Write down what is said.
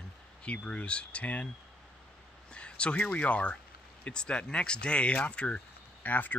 Hebrews 10. So here we are. It's that next day after